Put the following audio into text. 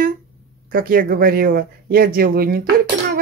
Как я говорила, я делаю не только на